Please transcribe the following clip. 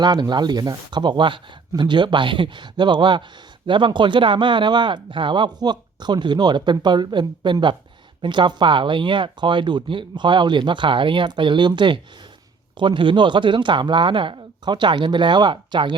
ลาร์1 ล้านเหรียญอ่ะเขาบอกว่ามันเยอะไป แล้วบอกว่า แล้วบางคนก็ดราม่านะว่า หาว่าพวกคนถือ node เป็นแบบเป็นกาฝากอะไรเงี้ยคอยดูดคอยเอาเหรียญมาขายอะไรเงี้ยแต่อย่าลืมสิ คนถือ node เขาถือตั้ง3 ล้านอ่ะเขาจ่ายเงินไปแล้วอ่ะจ่ายเงิน